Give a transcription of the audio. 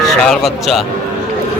ষাঁড় বাচ্চা।